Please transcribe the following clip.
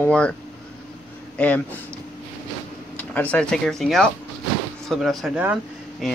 Walmart, and I decided to take everything out, flip it upside down, and